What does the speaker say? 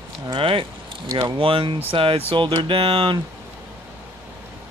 All right, we got one side soldered down.